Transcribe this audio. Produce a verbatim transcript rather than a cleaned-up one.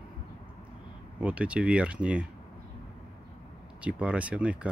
Вот эти верхние, типа росяных.